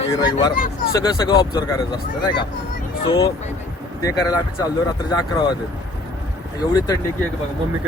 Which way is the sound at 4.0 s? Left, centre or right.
Centre.